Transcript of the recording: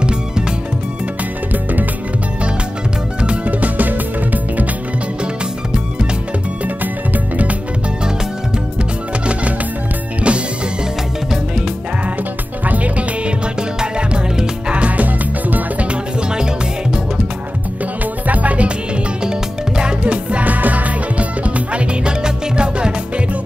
Xale bi lee moytul bala ma lay aay, su ma sañoon su ma jumee ñu waxtaan mu sapande gi ndànk saay xale dina toog ci kaw garab te du.